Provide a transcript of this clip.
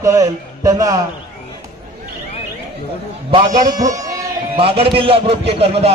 करेल त्यांना बागडबिल्ला ग्रुपचे कर्णधार.